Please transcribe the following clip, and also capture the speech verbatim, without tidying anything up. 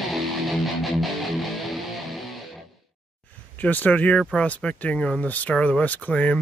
Just out here prospecting on the Star of the West claim.